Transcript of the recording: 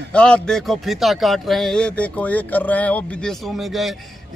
आज देखो फीता काट रहे हैं, ये देखो ये कर रहे हैं, वो विदेशों में गए।